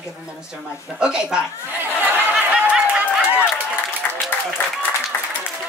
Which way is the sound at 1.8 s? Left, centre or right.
Right.